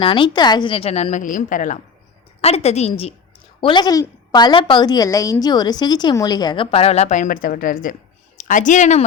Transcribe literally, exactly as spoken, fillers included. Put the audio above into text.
அனைத்து ஆக்சிஜனேற்ற நன்மைகளையும் பெறலாம். அடுத்தது இஞ்சி. உலகில் பல பகுதிகளில் இஞ்சி ஒரு சிகிச்சை மூலிகையாக பரவலாக பயன்படுத்தப்பட்டு வருது. அஜீரணம்.